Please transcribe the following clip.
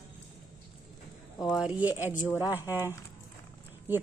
और ये एक्जोरा है, ये।